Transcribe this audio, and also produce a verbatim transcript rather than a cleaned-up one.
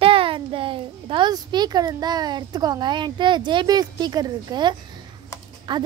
இந்த ஏதாவது ஸ்பீக்கர் இருந்தால் எடுத்துக்கோங்க. என்கிட்ட ஜேபிஎல் ஸ்பீக்கர் இருக்குது. அது.